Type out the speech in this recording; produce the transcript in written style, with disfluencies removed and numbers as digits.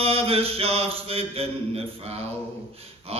The shafts they didna fall.